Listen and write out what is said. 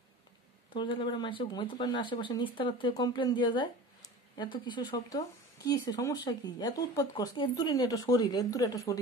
তোর জ্বালা বেড়া মানুষে ঘুমাইতে পারে না, আশেপাশে নিচতলার থেকে কমপ্লেন দেওয়া যায়। এত কিসের শব্দ, কি হইছে, সমস্যা কি, এত উৎপাত করছে? এর দূরে একটা শরীর, এর দূরে একটা শরীর।